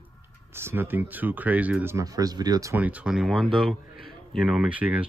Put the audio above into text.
It's nothing too crazy. This is my first video 2021 though. You know, make sure you guys